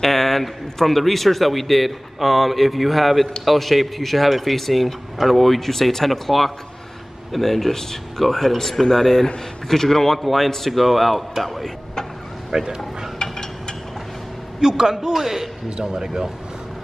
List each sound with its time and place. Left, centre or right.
0.0 s a man's voice: centre
12.4 s a sound: centre
13.2 s a sound: left
14.6 s a man's voice: right
15.1 s a man's voice: centre
15.8 s a man's voice: right